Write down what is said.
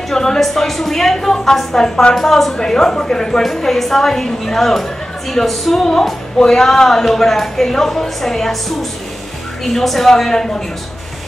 Yo no lo estoy subiendo hasta el párpado superior porque recuerden que ahí estaba el iluminador. Si lo subo, voy a lograr que el ojo se vea sucio y no se va a ver armonioso.